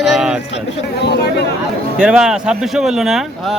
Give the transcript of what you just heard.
আচ্ছা, কে বা 2600 বললো না?